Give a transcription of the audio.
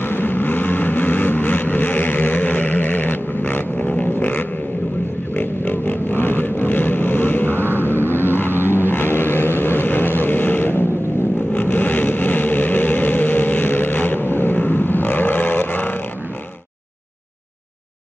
(no speech)